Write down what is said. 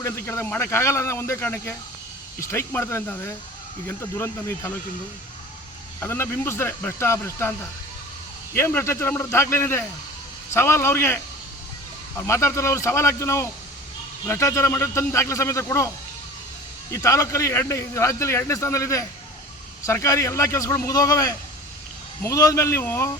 ಅಂತ ಕೇಳಿದಾಗ ಮಾಡೋಕ್ಕಾಗಲ್ಲ ಅನ್ನೋ ಒಂದೇ ಕಾರಣಕ್ಕೆ ಈ ಸ್ಟ್ರೈಕ್ ಮಾಡ್ತಾರೆ ಅಂತಂದರೆ ಇದೆಂಥ ದುರಂತ ಈ ತಾಲೂಕಿಂದು. ಅದನ್ನು ಬಿಂಬಿಸ್ತಾರೆ ಭ್ರಷ್ಟ ಭ್ರಷ್ಟ ಅಂತ. ಏನು ಭ್ರಷ್ಟಾಚಾರ ಮಾಡೋದು ದಾಖಲೇನಿದೆ? ಸವಾಲು ಅವ್ರಿಗೆ. ಅವ್ರು ಮಾತಾಡ್ತಾರೆ, ಅವ್ರು ಸವಾಲು ಹಾಕ್ತೀವಿ ನಾವು. ಭ್ರಷ್ಟಾಚಾರ ಮಾಡಿದ್ರೆ ತಂದು ದಾಖಲೆ ಸಮೇತ ಕೊಡು. ಈ ತಾಲೂಕಲ್ಲಿ ಎರಡನೇ, ರಾಜ್ಯದಲ್ಲಿ ಎರಡನೇ ಸ್ಥಾನದಲ್ಲಿದೆ. ಸರ್ಕಾರಿ ಎಲ್ಲ ಕೆಲಸಗಳು ಮುಗಿದೋಗವೆ. ಮುಗಿದೋದ್ಮೇಲೆ ನೀವು.